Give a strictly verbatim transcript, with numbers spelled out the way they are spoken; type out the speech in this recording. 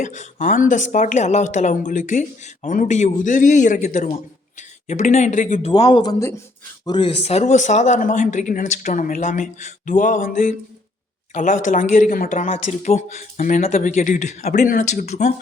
On the ஸ்பாட்லேயே அல்லாஹ் தாலா உங்களுக்கு அவனுடைய உதவியை இறக்கி தருவான். எப்படின்னா இன்றைக்கு துவாவை வந்து ஒரு சர்வ சாதாரணமாக இன்றைக்கு நினச்சிக்கிட்டோம் நம்ம எல்லாமே. துவா வந்து அல்லாஹ் தாலா அங்கீகரிக்க மாட்டானா, சரி போ நம்ம என்னத்தை போய் கேட்டுக்கிட்டு அப்படின்னு நினச்சிக்கிட்டு இருக்கோம்.